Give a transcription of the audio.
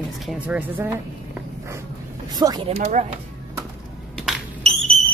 It's cancerous, isn't it? Fuck it, am I right?